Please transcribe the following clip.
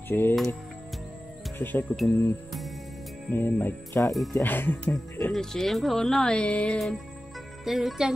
Chế sẽ của tôi mẹ mày cha ư cha. Chị em có nói. Tôi.